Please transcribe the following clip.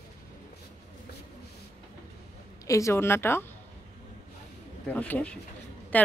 এই যে ওড়নাটা। 1380।